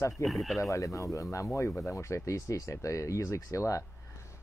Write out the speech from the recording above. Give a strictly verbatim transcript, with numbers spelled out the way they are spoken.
Совке преподавали на, на мове, потому что это естественно, это язык села.